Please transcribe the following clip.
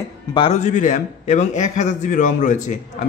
12 GB RAM এবং 1000 GB ROM রয়েছে। আমি।